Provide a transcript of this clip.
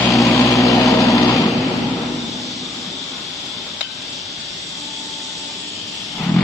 (no speech)